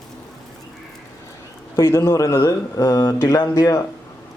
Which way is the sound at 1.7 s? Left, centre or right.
Left.